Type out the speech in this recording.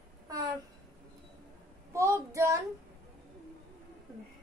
Pope John.